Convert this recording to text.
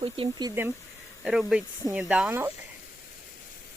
Потім підемо робити сніданок.